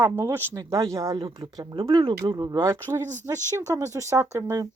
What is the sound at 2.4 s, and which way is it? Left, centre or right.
Speech, right.